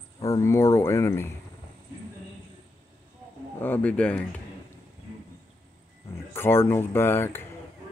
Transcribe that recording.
Our mortal enemy. I'll be danged. And the Cardinals back.